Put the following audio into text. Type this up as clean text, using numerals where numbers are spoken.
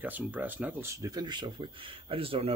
Got some brass knuckles to defend yourself with. I just don't know.